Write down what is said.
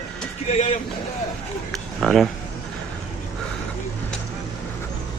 Voilà.